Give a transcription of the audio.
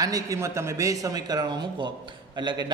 આની કિંમત તમે બે સમીકરણમાં મૂકો, એટલે કે.